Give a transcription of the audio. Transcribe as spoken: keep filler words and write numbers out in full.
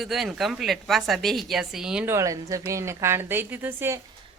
ને કમ્પ્લીટ પાછા બેસી ગયા છે હિંડોળે ને જો ભીને ખાણ દઈ દીધું છે.